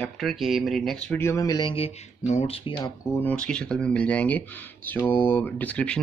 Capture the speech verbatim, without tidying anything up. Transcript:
Chapter के मेरी next video में मिलेंगे। नोट्स भी आपको नोट्स की शक्ल में मिल जाएंगे। सो डिस्क्रिप्शन।